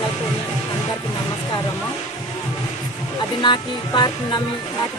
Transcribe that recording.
అందరికీ నమస్కారము. అది నాకు ఈ పార్క్ నమ్మి నాకు.